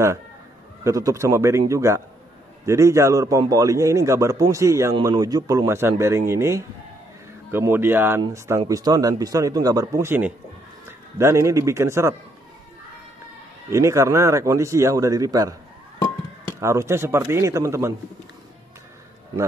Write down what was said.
Nah, ketutup sama bearing juga. Jadi jalur pompa olinya ini nggak berfungsi yang menuju pelumasan bearing ini. Kemudian stang piston dan piston itu nggak berfungsi nih. Dan ini dibikin seret. Ini karena rekondisi ya, udah di repair. Harusnya seperti ini teman-teman. Nah,